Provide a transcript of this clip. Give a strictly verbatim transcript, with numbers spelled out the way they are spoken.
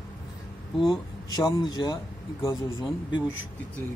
Bu Çamlıca gazozun bir buçuk litrelik.